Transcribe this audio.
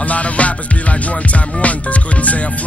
A lot of rappers be like one-time wonders, couldn't say a